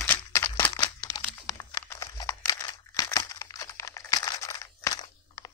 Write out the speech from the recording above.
(no speech)